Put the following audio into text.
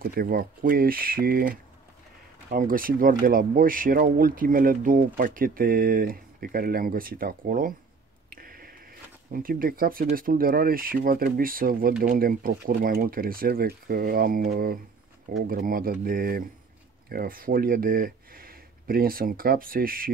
Câteva cuie și am găsit doar de la Bosch, erau ultimele două pachete pe care le-am găsit acolo. Un tip de capse destul de rare și va trebui să văd de unde îmi procur mai multe rezerve, că am o grămadă de folie de prins în capse și